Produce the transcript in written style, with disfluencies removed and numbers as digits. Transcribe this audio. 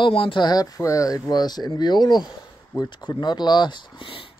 Other ones I had where it was Enviolo, which could not last.